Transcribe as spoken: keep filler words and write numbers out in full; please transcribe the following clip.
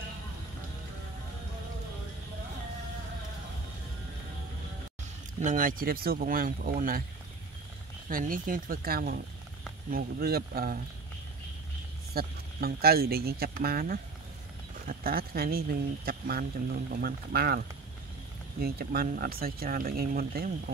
នឹងហើយ ជ្រាបសួរបងប្អូនណា ថ្ងៃនេះយើងធ្វើការមកមករឿបអឺសត្វដង្កូវដែលយើងចាប់បានណា ថាតើថ្ងៃនេះនឹងចាប់បានចំនួនប្រមាណក្បាល។ យើងចាប់បានអត់សូវច្រើនដូចថ្ងៃមុនទេបងប្អូន។